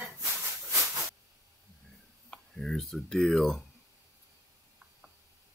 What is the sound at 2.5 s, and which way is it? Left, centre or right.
Speech, centre.